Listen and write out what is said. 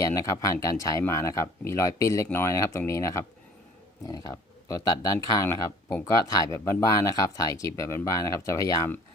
ยนนะครับ ผ่านการใช้มานะครับ มีรอยปิ้นเล็กน้อยนะครับ ตรงนี้นะครับ นี่นะครับ ตัวตัดด้านข้างนะครับ ผมก็ถ่ายแบบบ้านๆนะครับ ถ่ายคลิปแบบบ้านๆนะครับ จะพยายาม